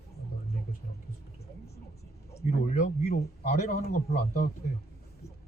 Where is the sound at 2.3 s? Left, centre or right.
Left.